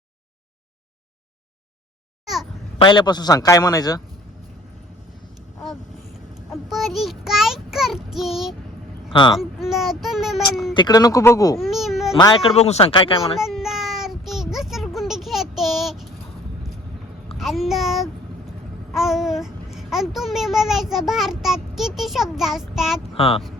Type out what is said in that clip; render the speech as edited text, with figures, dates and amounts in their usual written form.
पहिल्यापासून सांग, काय म्हणायचं? परी काय करते? हा. अन तुम्ही म्हण. तिकडे नको बघू. मी माझ्याकडे बघून सांग, काय काय मी म्हणायचं. म्हणणार की घसरगुंडी खेळते आणि तुम्ही म्हणायचं भारतात किती शब्द असतात. हा.